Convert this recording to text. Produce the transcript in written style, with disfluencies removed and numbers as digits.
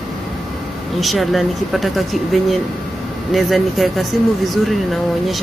Inshallah nikipata venye naweza nikaeka simu vizuri ninawaonyesha.